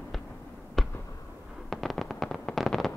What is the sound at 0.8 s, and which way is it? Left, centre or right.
Fireworks, centre.